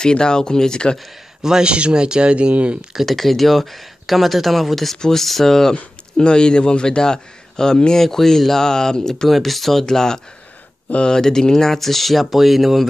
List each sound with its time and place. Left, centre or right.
0.0 s speech: centre
1.4 s a man's voice: centre; by 2.8 s right
3.1 s speech: centre
6.1 s speech: left
9.3 s speech: centre